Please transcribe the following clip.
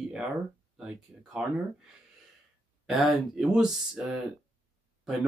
like Carner. And it was by